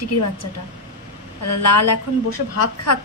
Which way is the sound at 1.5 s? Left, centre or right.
Left.